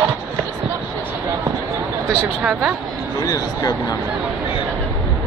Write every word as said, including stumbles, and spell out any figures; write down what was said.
To się przechadza? Żołnierze z karabinami.